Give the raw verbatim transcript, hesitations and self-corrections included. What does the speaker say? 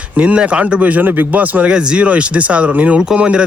ನಿನ್ನೆ contribution big boss ಮನೆಗೆ zero ಇಷ್ಟು ದಿವಸ ಆದ್ರು. ನೀನು ಉಳ್ಕೊಂಬಂದಿರೋದು.